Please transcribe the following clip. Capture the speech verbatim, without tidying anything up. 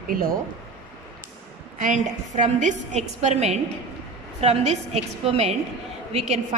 Below. And from this experiment, from this experiment we can find.